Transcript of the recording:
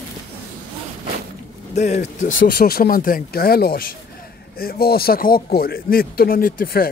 Det är så ska man tänka. Här Lars. Vasakakor 1995.